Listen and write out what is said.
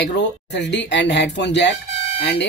Micro SD and headphone jack and.